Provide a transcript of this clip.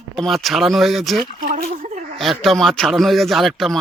মাছ ছাড়ানো হয়ে গেছে, একটা মাছ ছাড়ানো হয়ে গেছে, আরেকটা মাছ।